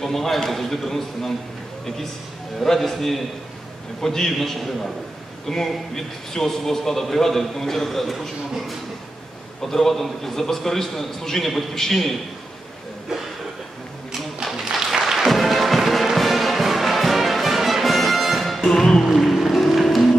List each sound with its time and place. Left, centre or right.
0.0 s a man's voice: centre
2.8 s a man's voice: centre
4.4 s a man's voice: centre
9.6 s a man's voice: centre
14.4 s applause: centre
14.9 s music: centre
18.7 s music: centre
19.1 s music: centre